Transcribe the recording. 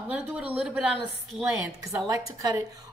I'm going to do it a little bit on a slant because I like to cut it.